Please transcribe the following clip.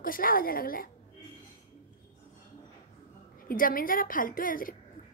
कसला आवाज यायला लागलाय? ही जमीन जरा फालतू आहे.